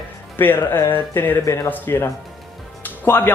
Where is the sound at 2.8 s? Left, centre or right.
Left.